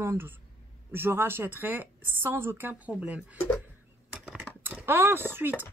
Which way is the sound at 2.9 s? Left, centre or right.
Centre.